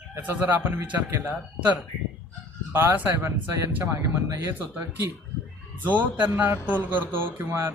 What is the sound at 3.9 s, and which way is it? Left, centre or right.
Speech, right.